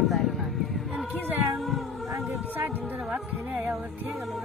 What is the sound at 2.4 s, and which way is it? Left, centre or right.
Speech, right.